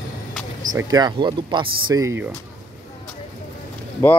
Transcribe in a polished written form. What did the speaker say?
Isso aqui é a Rua do Passeio. Bora.